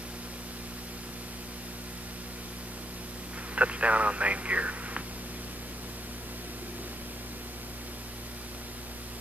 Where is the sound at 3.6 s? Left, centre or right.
Right.